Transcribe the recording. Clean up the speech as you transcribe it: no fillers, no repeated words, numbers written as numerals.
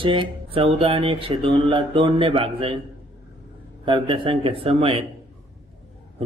114 आणि 102ला 2ने भाग जाईल, कारण त्या संख्या सम आहेत.